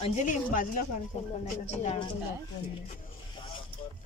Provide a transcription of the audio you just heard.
अंजली, बाजूला कर चप्पल, नाही तर ती जाणार.